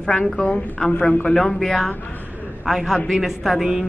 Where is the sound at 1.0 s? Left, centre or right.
Left.